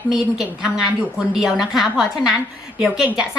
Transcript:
มินเก่งทำงานอยู่คนเดียวนะคะ เพราะฉะนั้นเดี๋ยวเก่งจะ